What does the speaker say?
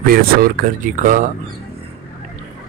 वीर सावरकर जी का।